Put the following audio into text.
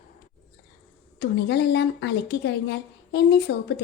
തുണികളെല്ലാം അലക്കി കഴിഞ്ഞാൽ എന്നെ സോപ്പ്.